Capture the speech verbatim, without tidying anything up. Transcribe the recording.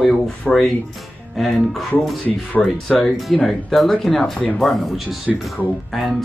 Oil-free and cruelty-free. So, you know, they're looking out for the environment, which is super cool. And